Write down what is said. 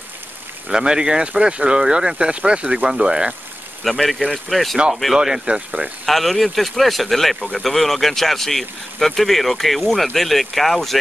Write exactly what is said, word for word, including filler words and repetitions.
L'American Express, l'Orient Express di quando è? L'American Express? No, l'Orient Express. Ah, l'Orient Express è dell'epoca, dovevano agganciarsi, tant'è vero che una delle cause